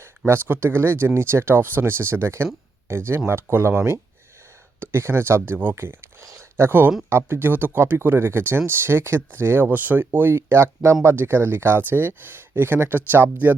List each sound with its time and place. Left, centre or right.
0.3 s speech: right